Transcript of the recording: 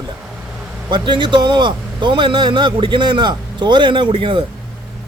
പറ്റുമെങ്കിൽ തോമ വാ. തോമ എന്നാ കുടിക്കണേ, എന്നാ ചോര എന്നാ കുടിക്കണത്?